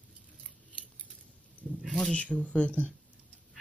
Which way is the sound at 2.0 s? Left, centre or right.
Left.